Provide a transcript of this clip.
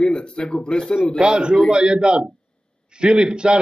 Klinac, tako prestanu da... Kaže ovaj jedan, Filip Car.